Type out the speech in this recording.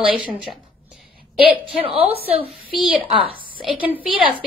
Relationship. It can also feed us. It can feed us.